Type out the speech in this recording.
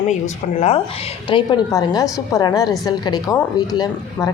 Use பண்ணலாம். Try பண்ணி பாருங்கள், சூப்பரான ரிசல்ட் கிடைக்கும். வீட்டில்.